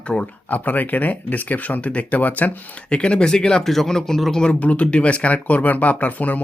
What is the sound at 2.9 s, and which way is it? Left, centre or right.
Speech, left.